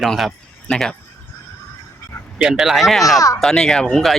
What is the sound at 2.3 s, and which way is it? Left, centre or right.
Speech, centre.